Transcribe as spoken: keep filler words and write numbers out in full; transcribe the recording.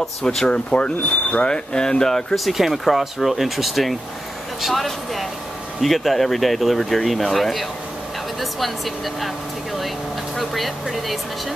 Which are important, right? And uh, Chrissy came across real interesting. The thought of the day. You get that every day delivered to your email, right? I do. Yeah, but this one seemed uh, particularly appropriate for today's mission.